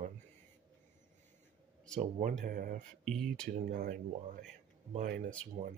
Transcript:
So 1/2 e to the 9y minus 1.